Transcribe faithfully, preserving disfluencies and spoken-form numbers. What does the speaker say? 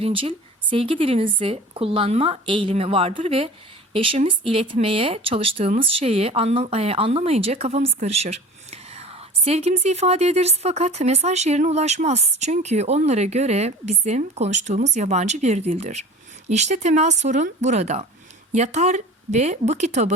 Birincil sevgi dilimizi kullanma eğilimi vardır ve eşimiz iletmeye çalıştığımız şeyi anla, anlamayınca kafamız karışır. Sevgimizi ifade ederiz fakat mesaj yerine ulaşmaz. Çünkü onlara göre bizim konuştuğumuz yabancı bir dildir. İşte temel sorun burada yatar ve bu kitabın